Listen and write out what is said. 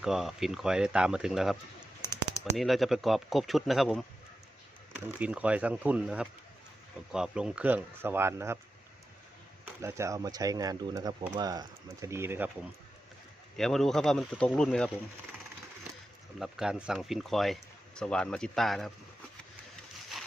ก็ฟินคอยได้ตามมาถึงแล้วครับ วันนี้เราจะประกอบครบชุดนะครับผม ทั้งฟินคอยทั้งทุ่นนะครับ ประกอบลงเครื่องสว่านนะครับ เราจะเอามาใช้งานดูนะครับ ผมว่ามันจะดีไหมครับผม เดี๋ยวมาดูครับว่ามันจะตรงรุ่นไหมครับผมสำหรับการสั่งฟินคอยสว่านมาจิต้านะครับ